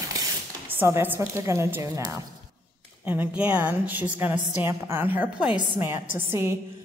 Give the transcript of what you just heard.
So that's what they're going to do now. And again, she's going to stamp on her placemat to see